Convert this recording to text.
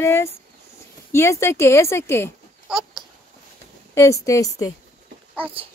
¿Y este qué? ¿Ese qué? Este.